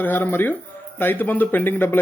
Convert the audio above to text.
పరిహారం మరియు రైతు బంధు పెండింగ్ డబ్బులు.